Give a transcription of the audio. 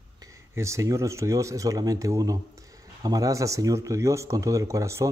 El Señor nuestro Dios es solamente uno. Amarás al Señor tu Dios con todo el corazón,